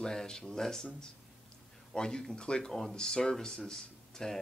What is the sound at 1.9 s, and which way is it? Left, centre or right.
Speech, centre.